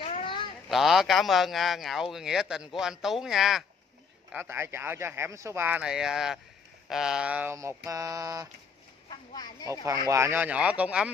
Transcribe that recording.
Đó, cảm ơn Ngạo nghĩa tình của anh Tú nha. Đã tài trợ cho hẻm số 3 này một phần quà nho nhỏ cũng ấm.